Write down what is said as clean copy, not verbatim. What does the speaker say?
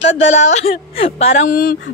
Dalawa. Parang.